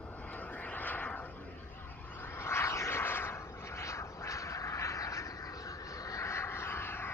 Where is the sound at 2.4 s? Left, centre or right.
Left.